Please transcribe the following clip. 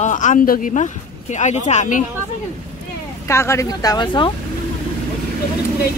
आमदोगीमा। किन अहिले चाहिँ हामी कागरे भित्तामा छौँ।